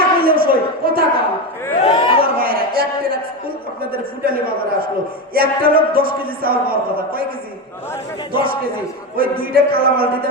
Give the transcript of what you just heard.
কইলেও সই, কথা কন। আমার ভাইরা, এক ট্রাক ফুল আপনাদের ফুটানি বাজারে আসলো, একটা লোক 10 কেজি চাউল পাওয়ার কথা, কয় কেজি? 10 কেজি। ওই দুইটা কালা বালতিতে।